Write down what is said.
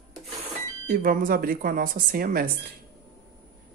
E vamos abrir com a nossa senha mestre.